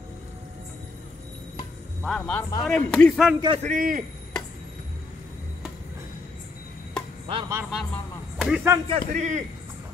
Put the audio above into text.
ମାର, ମାର, ମାର। ଆରେ ମିଶନ କେଶରୀ। ମାର, ମାର, ମାର, ମାର, ମାର। ମିଶନ କେଶରୀ।